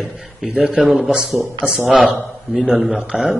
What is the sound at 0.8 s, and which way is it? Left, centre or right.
Speech, centre.